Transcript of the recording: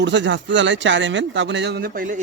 थोडंसं जास्त झालं आहे, 4 ml. तर आपण याच्यामध्ये पहिले.